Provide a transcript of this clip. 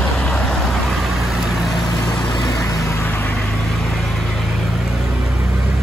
(no speech)